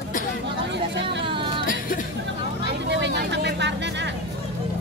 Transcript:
Sampai Pardan, ah.